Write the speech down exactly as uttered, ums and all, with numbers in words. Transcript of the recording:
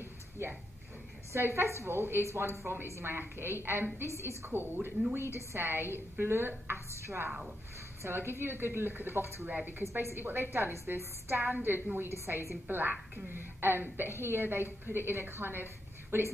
Yeah. So first of all is one from Issey Miyake. Um, this is called Nuit d'Issey Bleu Astral. So I'll give you a good look at the bottle there, because basically what they've done is the standard Nuit d'Issey is in black, mm. um, but here they've put it in a kind of, well, it's